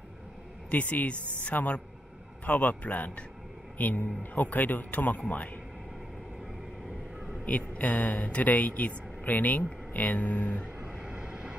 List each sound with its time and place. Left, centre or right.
0.7 s speech: left
1.1 s speech: right
1.4 s a man's voice: left
7.4 s speech: left
10.8 s vehicle: centre